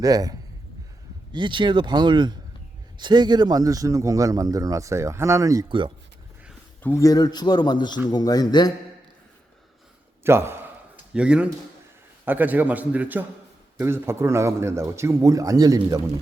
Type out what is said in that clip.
네, 2층에도 방을 3개를 만들 수 있는 공간을 만들어 놨어요. 하나는 있고요. 2개를 추가로 만들 수 있는 공간인데, 자, 여기는 아까 제가 말씀드렸죠? 여기서 밖으로 나가면 된다고. 지금 문이 안 열립니다, 문이.